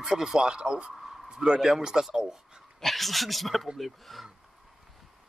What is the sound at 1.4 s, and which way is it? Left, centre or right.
Speech, centre.